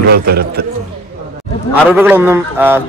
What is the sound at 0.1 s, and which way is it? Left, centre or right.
Speech, right.